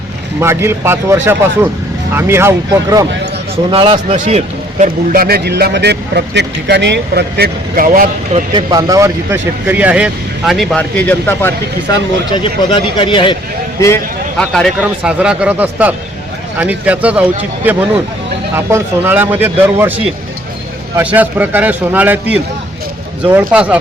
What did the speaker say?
मागील 5 वर्षापासून आम्ही हा उपक्रम सोनाळाच नशील तर बुलढाणा जिल्ह्यामध्ये प्रत्येक ठिकाणी, प्रत्येक गावात, प्रत्येक बांधावर जिथं शेतकरी आहेत आणि भारतीय जनता पार्टी किसान मोर्चाचे पदाधिकारी आहेत, ते हा कार्यक्रम साजरा करत असतात. आणि त्याचंच औचित्य म्हणून आपण सोनाळ्यामध्ये दरवर्षी अशाच प्रकारे सोनाळ्यातील जवळपास